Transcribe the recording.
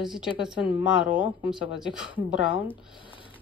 Zice că sunt maro, cum să vă zic, brown.